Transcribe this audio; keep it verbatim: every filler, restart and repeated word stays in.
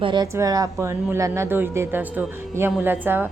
बऱ्याच वेळा आपण मुलांना दोष देत असतो, या मुलाचा.